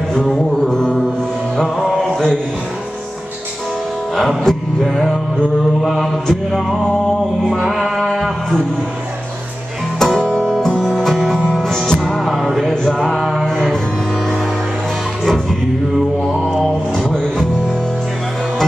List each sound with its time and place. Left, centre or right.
0.1 s music: centre
1.6 s music: centre
2.0 s mantra: centre
4.2 s music: centre
5.8 s mantra: centre
7.4 s mantra: centre
9.9 s music: centre
13.5 s music: centre
16.4 s mantra: centre